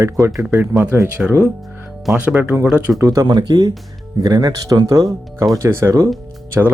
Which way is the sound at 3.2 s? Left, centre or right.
Right.